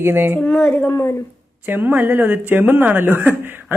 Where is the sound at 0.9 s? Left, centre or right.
Left.